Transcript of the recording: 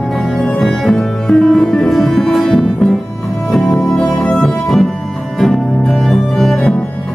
(no speech)